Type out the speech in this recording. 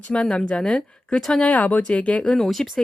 동침한 남자는 그 처녀의 아버지에게 은 50세겔.